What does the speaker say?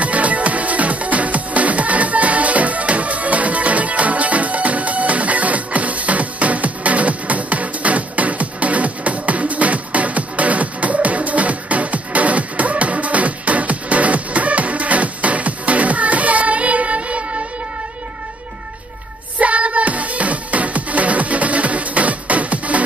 Celebrate.